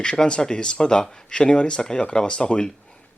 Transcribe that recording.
शिक्षकांसाठी ही स्पर्धा शनिवारी सकाळी 11 वाजता होईल.